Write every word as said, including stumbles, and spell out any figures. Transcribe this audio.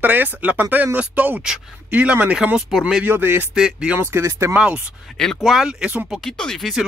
Tres, la pantalla no es touch y la manejamos por medio de este, digamos que de este mouse, el cual es un poquito difícil.